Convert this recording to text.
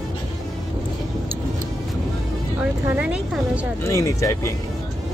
और खाना नहीं खाना चाहते? नहीं, चाय पियेंगे।